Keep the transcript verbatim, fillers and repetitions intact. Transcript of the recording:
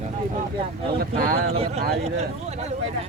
ลงกระถาลงกระถาดีเด้อ